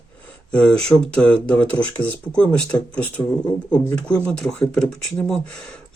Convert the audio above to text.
Давай трошки заспокоїмось, так просто обміркуємо, трохи перепочинемо.